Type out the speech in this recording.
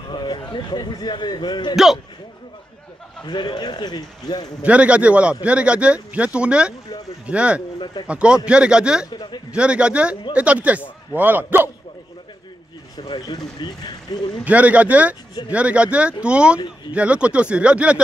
Quand vous y allez. Go! Vous allez bien, Thierry? Bien regardé, voilà. Bien regardé, bien tourné. Bien. Encore, bien regardé, bien regardé. Et ta vitesse. Voilà, go! On a perdu une ville, c'est vrai, je l'oublie. Bien regardé, bien regardé, tourne. Bien l'autre côté aussi. Regarde bien.